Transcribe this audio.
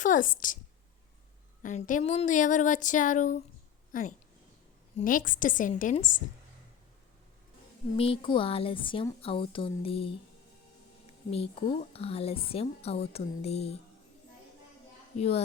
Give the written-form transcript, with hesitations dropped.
First అంటే ముందు ఎవరు వచ్చారు అని. నెక్స్ట్ సెంటెన్స్, మీకు ఆలస్యం అవుతుంది. మీకు ఆలస్యం అవుతుంది. You.